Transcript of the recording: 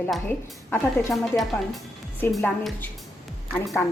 आहे. आता त्याच्यामध्ये आपण सिमला मिर्च आणि कांदा.